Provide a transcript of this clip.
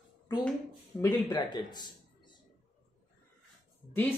Two middle brackets. These